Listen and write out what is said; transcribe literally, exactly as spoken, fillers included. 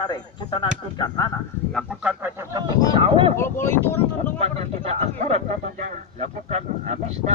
Kita nantikan Nana lakukan saja sampai jauh. Kalau bola itu orang Umpan yang tidak akurat tentunya lakukan Misna.